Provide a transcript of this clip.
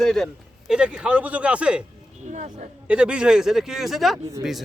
এটা কি খাওয়ার উপযোগী আছে? এটা বীজ হয়ে গেছে। এটা কি হয়ে গেছে? এটা বীজ।